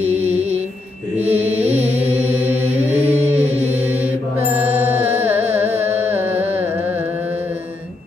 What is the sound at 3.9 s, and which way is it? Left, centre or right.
Mantra, centre.